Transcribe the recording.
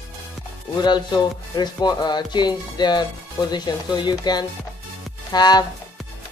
would also change their position. So you can have